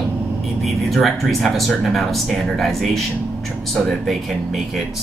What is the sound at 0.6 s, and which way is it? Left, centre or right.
Speech, centre.